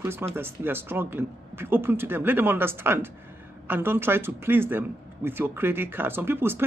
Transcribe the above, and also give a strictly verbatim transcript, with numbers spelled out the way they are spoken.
Christmas that you are struggling. Be open to them. Let them understand. And don't try to please them with your credit card. Some people spend.